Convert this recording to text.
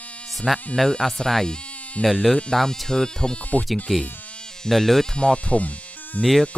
ស្នាក់នៅអាស្រ័យនៅលើដើមឈើធំខ្ពស់ជាងគេ នៅលើថ្មធំនា។